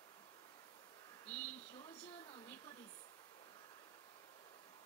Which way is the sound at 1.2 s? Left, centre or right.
Centre.